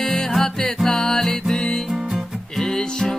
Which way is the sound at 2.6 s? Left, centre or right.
Centre.